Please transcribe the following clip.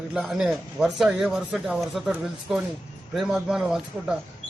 ఇట్లా అనే వరుస ఏ వరుస ఉంటే ఆ వరుసతో పిలుచుకొని ప్రేమాభిమానాలు పంచుకుంటా.